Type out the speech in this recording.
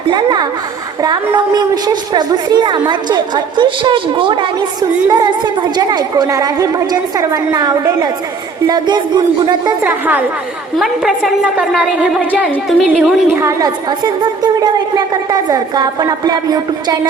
आपल्याला रामनवमी विशेष प्रभू श्रीरामाचे अतिशय गोड आणि सुंदर असे भजन ऐकवणार आहे. भजन सर्वांना आवडेलच, लगेच गुणगुणतच राहाल. मन प्रसन्न करणारे हे भजन तुम्ही लिहून घ्यालच. असेच भक्ती व्हिडिओ ऐकण्याकरता जर का आपण आपल्या यूट्यूब चॅनल.